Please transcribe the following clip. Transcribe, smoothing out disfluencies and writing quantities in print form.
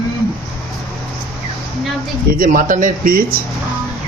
এই যে মাটনের পিস।